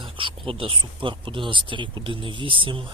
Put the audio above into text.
Так, Шкода Суперб, 11 рік, 1,8.